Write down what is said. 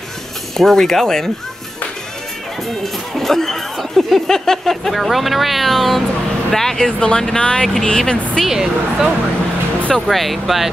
Where are we going? We're roaming around. That is the London Eye. Can you even see it? It's so gray, but.